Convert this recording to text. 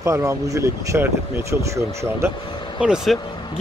Parmağım ucuyla işaret etmeye çalışıyorum şu anda. Orası.